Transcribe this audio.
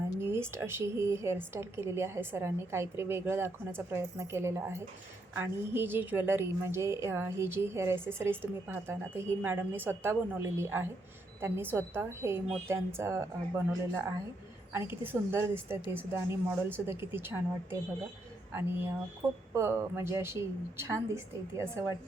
न्यूइस्ट अशी ही हेअरस्टाईल केलेली आहे सरांनी, काहीतरी वेगळं दाखवण्याचा प्रयत्न केलेला आहे. आणि ही जी ज्वेलरी म्हणजे ही जी हेअर ॲसेसरीज तुम्ही पाहता ना, तर ही मॅडमने स्वतः बनवलेली आहे. त्यांनी स्वतः हे मोत्यांचं बनवलेलं आहे आणि किती सुंदर दिसतं ते सुद्धा आणि मॉडेलसुद्धा किती छान वाटते बघा. आणि खूप म्हणजे अशी छान दिसते ती असं वाटतं.